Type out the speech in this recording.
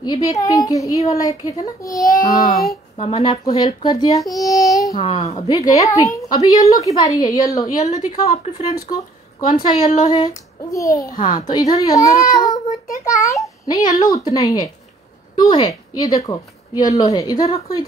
ये भी एक पिंक है, ये वाला एक है ना। हाँ, मामा ने आपको हेल्प कर दिया। हाँ, अभी गया पिंक। अभी येलो की बारी है। येलो, येलो दिखाओ आपके फ्रेंड्स को, कौन सा येलो है? ये। हाँ, तो इधर येलो रखो। नहीं, येलो उतना ही है, 2 है। ये देखो येलो है, इधर रखो, इधर।